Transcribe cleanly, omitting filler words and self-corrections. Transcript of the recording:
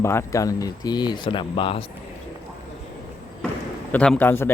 บาสกันอยู่ที่สนามบาส จะทำการแสดง